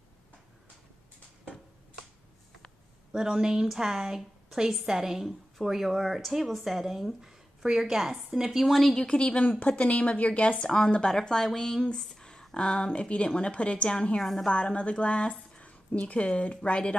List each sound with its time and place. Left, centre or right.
3.1 s a woman's voice: centre
8.9 s a woman's voice: centre
14.2 s a woman's voice: centre
14.5 s a woman's voice: left